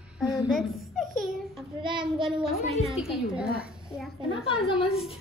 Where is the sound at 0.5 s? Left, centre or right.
Centre.